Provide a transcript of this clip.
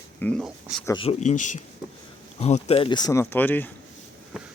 Ну, скажу, інші готелі, санаторії.